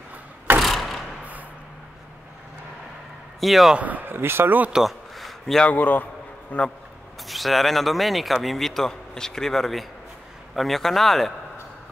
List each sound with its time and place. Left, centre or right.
0.6 s a sound: centre
3.3 s speech: centre
3.7 s speech: right
4.7 s a sound: centre
5.7 s a man's voice: left
7.2 s speech: centre